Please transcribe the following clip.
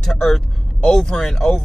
To earth over and over.